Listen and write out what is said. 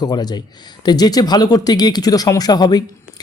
করা যায়। তাই যেচে ভালো করতে গিয়ে কিছু তো সমস্যা হবেই।